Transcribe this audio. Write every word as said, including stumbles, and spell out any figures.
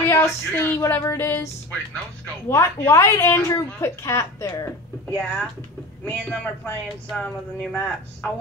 Treehouse thingy, whatever it is. Wait, no scope. Why? Why did Andrew put cat there? Yeah. Me and them are playing some of the new maps. I